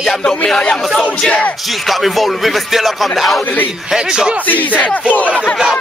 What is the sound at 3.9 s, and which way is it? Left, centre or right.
Speech, right.